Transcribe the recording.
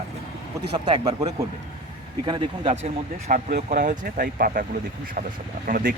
রাখবেন। প্রতি সপ্তাহে একবার করে করবেন। এখানে দেখুন গাছের মধ্যে সার প্রয়োগ করা হয়েছে, তাই পাতাগুলো দেখুন সাদা সাদা। আপনারা।